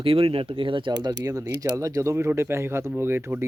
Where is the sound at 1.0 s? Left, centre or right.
Right.